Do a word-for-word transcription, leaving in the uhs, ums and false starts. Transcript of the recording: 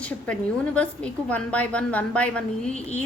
చెప్పాను, యూనివర్స్ మీకు one by one, one by one ఈ ఈ.